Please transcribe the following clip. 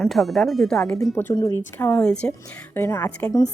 টক ডাল, যেহেতু আগের দিন প্রচণ্ড রিচ খাওয়া হয়েছে, ওই জন্য আজকে একদম।